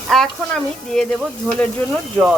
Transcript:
এখন আমি দিয়ে দেব ঝোলের জন্য জল।